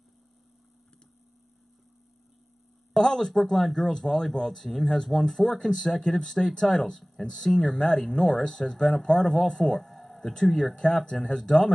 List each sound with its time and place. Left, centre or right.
2.9 s speech: centre
9.8 s a sound: centre
10.4 s speech: centre